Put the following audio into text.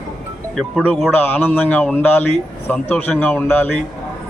ఎప్పుడూ కూడా ఆనందంగా ఉండాలి, సంతోషంగా ఉండాలి.